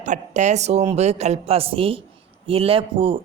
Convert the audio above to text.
பட்டை, சோம்பு, கல்பாசி, இலை, பூ.